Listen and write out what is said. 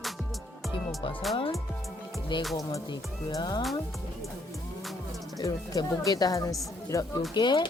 기모버섯, 넥워머도 있고요. 이렇게 목에다 하는 요게.